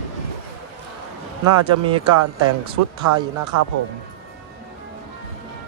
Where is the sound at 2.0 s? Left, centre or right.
Right.